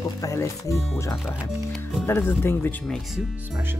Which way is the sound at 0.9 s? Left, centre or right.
Left.